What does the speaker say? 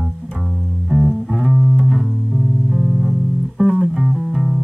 (no speech)